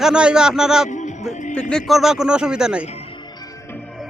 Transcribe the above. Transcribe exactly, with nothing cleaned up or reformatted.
এখানে আইবা আপনারা, পিকনিক করবা, কোনো অসুবিধা নাই।